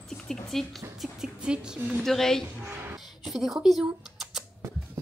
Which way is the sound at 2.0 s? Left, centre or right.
Centre.